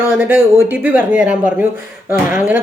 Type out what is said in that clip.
എന്നിട്ട് OTP പറഞ്ഞു തരാൻ പറഞ്ഞു. അങ്ങനെ.